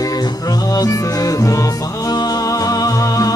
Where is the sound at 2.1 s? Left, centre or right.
Left.